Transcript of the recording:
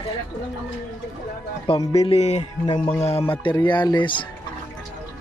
Pambili ng mga materyales.